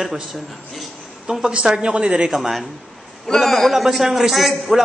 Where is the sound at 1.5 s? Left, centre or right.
Centre.